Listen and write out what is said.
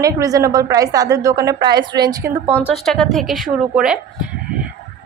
অনেক reasonable price. তাদের দোকানে প্রাইস রেঞ্জ কিন্তু 50 টাকা থেকে শুরু করে।